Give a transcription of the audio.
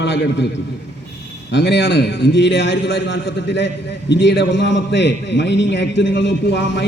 കേരളത്തിലെത്തും. അങ്ങനെയാണ് ഇന്ത്യയിലെ 1948 ഇന്ത്യയുടെ ഒന്നാമത്തെ മൈനിങ് ആക്ട് നിങ്ങൾ നോക്കൂ. ആ.